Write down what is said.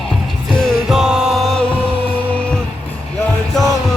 뜨거운 열정.